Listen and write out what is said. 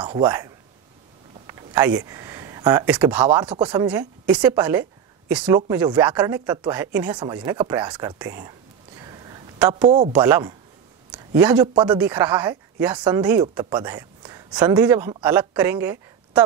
हुआ है। आइए इसके भावार्थ को समझें। इससे पहले इस श्लोक में जो व्याकरणिक तत्व है इन्हें समझने का प्रयास करते हैं। तपोबलम, यह जो पद दिख रहा है यह संधि युक्त पद है। संधि जब हम अलग करेंगे तब